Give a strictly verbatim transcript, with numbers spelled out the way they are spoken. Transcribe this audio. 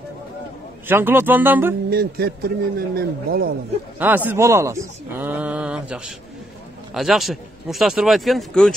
Жан Клод Ван Дамбы? Мен тептирмеймин, мен бала алам. А, сиз бала аласыз. А, жакшы. А, жакшы. Мушташтырбайт экен. Көбүнчө.